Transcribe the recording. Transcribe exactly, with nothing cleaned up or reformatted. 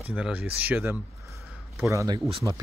Na razie jest siedem, poranek ósma.